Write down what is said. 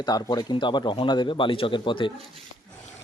তারপরে কিন্তু আবার রওনা দেবে বালিচকের পথে।